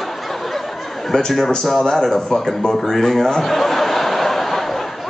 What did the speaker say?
Bet you never saw that at a fucking book reading, huh?